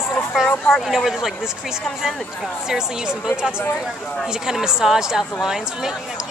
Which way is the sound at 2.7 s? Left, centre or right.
Centre.